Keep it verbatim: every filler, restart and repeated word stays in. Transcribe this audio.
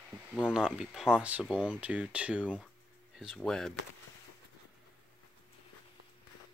will not be possible due to his web.